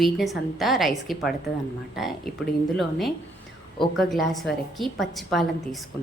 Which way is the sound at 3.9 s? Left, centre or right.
Centre.